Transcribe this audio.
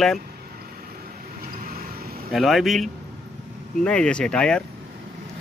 Lamp, alloy wheel, नए जैसे tyre.